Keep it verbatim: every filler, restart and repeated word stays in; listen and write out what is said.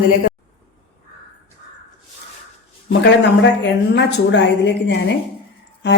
ഇതിലേക്ക് മക്കളെ, നമ്മുടെ എണ്ണ ചൂടായതിലേക്ക് ഞാൻ.